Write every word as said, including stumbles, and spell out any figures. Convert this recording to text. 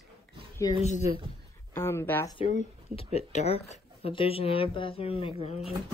Here's the um, bathroom. It's a bit dark, but there's another bathroom in my grandma's room.